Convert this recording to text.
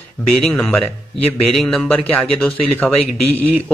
Bearing number है। ये bearing number के आगे दोस्तों ये लिखा हुआ है एक DE।